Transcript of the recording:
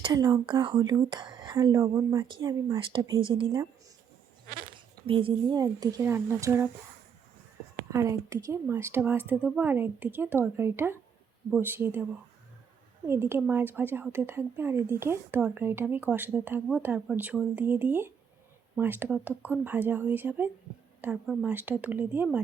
লঙ্কা, হলুদ আর লবণ মাখিয়ে আমি মাছটা ভেজে নিলাম। ভেজে নিয়ে একদিকে রান্না চড়াবো আর একদিকে মাছটা ভাজতে দেবো আর একদিকে তরকারিটা বসিয়ে দেবো। এদিকে মাছ ভাজা হতে থাকবে আর এদিকে তরকারিটা আমি কষাতে থাকবো। তারপর ঝোল দিয়ে দিয়ে মাছটা ততক্ষণ ভাজা হয়ে যাবে। তারপর মাছটা তুলে দিয়ে।